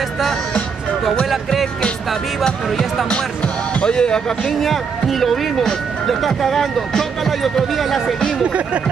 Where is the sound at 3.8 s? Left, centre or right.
Left.